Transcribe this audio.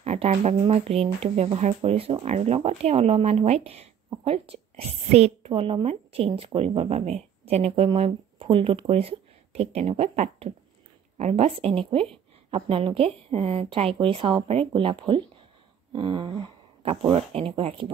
আৰু তাৰ বাবে মই গ্ৰীণটো ব্যৱহাৰ কৰিছোঁ আৰু লগতে অলপমান হোৱাইট, অকল শ্বেডটো অলপমান চেঞ্জ কৰিবৰ বাবে, যেনেকৈ মই ফুলটোত কৰিছোঁ ঠিক তেনেকৈ পাতটোত। আৰু বাছ, এনেকৈ আপোনালোকে ট্ৰাই কৰি চাব পাৰে গোলাপ ফুল কাপোৰত এনেকৈ আঁকিব।